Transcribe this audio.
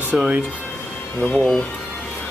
Side and the wall.